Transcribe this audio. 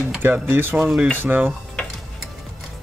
Got this one loose now.